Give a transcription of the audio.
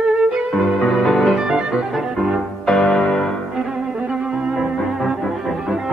(no speech)